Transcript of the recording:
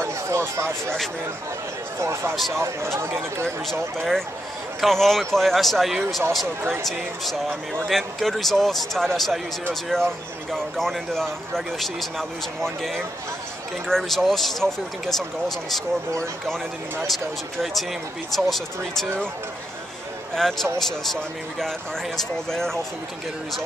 4 or 5 freshmen, 4 or 5 sophomores. We're getting a great result there. Come home, we play SIU, is also a great team. So, I mean, we're getting good results, tied SIU 0-0. We're going into the regular season, not losing one game. Getting great results. Hopefully we can get some goals on the scoreboard. Going into New Mexico is a great team. We beat Tulsa 3-2 at Tulsa. So, I mean, we got our hands full there. Hopefully we can get a result.